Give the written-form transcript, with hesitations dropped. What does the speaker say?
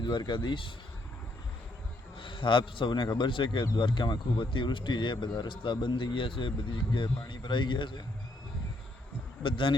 દ્વારકાધીશ. આપ સૌને ખબર છે કે દ્વારકામાં ખૂબ અતિવૃષ્ટિ છે, બધા રસ્તા બંધ થઈ ગયા છે, બધી જગ્યાએ પાણી ભરાઈ ગયા છે. બધાની.